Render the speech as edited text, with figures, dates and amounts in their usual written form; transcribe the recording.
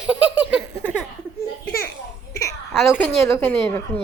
อ่ะ ลุกขึ้นยืน ลุกขึ้นยืน ลุกขึ้นยืน